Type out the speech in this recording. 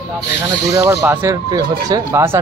এখানে দূরে আবার বাসের হচ্ছে, বাস আর।